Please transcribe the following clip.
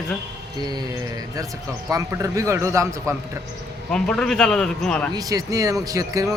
ते जरसं कॉम्प्युटर बिघडलं होतं आमचं कॉम्प्युटर. कॉम्प्युटर बी चालवत होतं तुम्हाला? विशेष नाही ना मग शेतकरी मग.